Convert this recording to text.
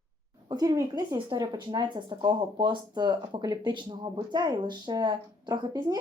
У фільмі і книзі історія починається з такого постапокаліптичного буття, і лише трохи пізніше.